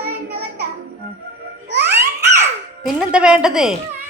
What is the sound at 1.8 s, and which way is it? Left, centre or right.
Babbling, centre.